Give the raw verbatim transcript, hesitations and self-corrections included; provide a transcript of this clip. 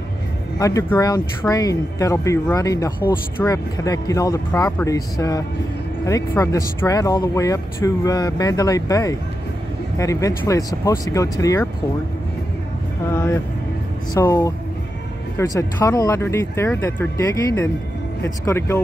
Underground train that'll be running the whole strip, connecting all the properties, uh, I think from the Strat all the way up to uh, Mandalay Bay. And eventually it's supposed to go to the airport. Uh, so there's a tunnel underneath there that they're digging, and it's gonna go